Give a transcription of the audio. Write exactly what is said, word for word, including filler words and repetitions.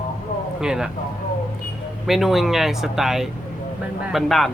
นี่แหละ เมนูง่ายๆสไตล์ บ้าน บ้านๆ